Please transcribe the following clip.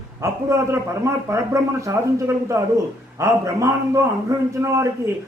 అప్పుడు అతడు పరబ్రహ్మను సాధించగలుగుతాడు. ఆ బ్రహ్మానందం అనుభవించిన వారికి